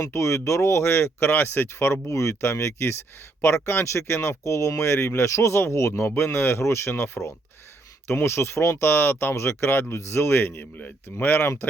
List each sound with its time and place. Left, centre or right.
0.0 s speech: left
10.8 s speech: left
11.3 s speech: left